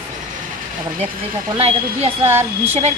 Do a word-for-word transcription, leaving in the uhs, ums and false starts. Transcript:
তারপর দেখতে দেখে না, এটা তো দুই হাজার বিশে বের।